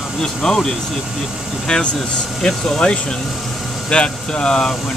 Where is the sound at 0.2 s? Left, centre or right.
Centre.